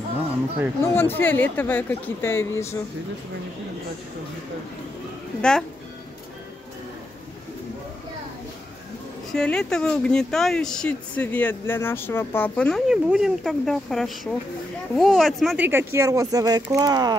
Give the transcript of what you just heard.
Да, ну поехали. Ну, вон фиолетовые какие-то я вижу. Фиолетовые не будем брать, это угнетает. Да? Фиолетовый угнетающий цвет для нашего папы. Но не будем тогда, хорошо. Вот, смотри, какие розовые, класс.